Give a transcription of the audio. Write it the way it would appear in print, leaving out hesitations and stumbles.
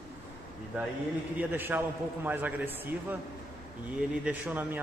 E daí ele queria deixá-la um pouco mais agressiva e ele deixou na minha